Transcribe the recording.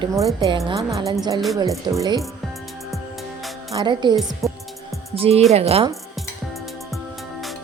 ഒരു മുറി തേങ്ങ, നാലഞ്ചല്ലി വെളുത്തുള്ളി, അര ടീസ്പൂൺ ജീരകം.